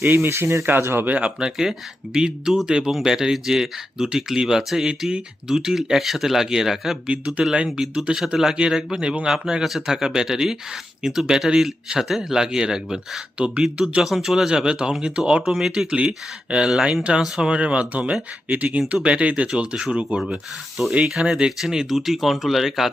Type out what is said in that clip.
এই মেশিনের কাজ হবে আপনাকে বিদ্যুৎ এবং ব্যাটারির যে দুটি ক্লিপ আছে এটি দুটি একসাথে লাগিয়ে রাখা। বিদ্যুতের লাইন বিদ্যুতের সাথে লাগিয়ে রাখবেন এবং আপনার কাছে থাকা ব্যাটারি কিন্তু ব্যাটারির সাথে লাগিয়ে রাখবেন। তো বিদ্যুৎ যখন চলে যাবে তখন কিন্তু অটোমেটিকলি লাইন ট্রান্সফরমারের মাধ্যমে এটি কিন্তু ব্যাটারিতে চলতে শুরু করবে। তো এইখানে দেখছেন এই দুটি কন্ট্রোলারে কাজ।